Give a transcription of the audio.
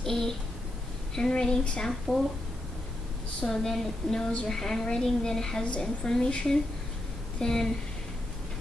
A handwriting sample, so then it knows your handwriting, then it has the information. Then.